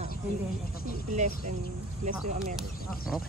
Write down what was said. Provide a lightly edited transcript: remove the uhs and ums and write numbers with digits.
And then, ito po. Left and left yung America. Okay.